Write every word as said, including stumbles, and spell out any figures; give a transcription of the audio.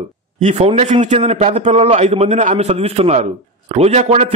ఈ ఫౌండేషన్ కు చెందిన పేద పిల్లల్లో ఐదు మందిని ఆమె చదివిస్తున్నారు. రోజా కూడా.